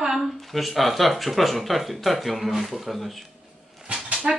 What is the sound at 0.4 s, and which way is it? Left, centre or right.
Speech, centre.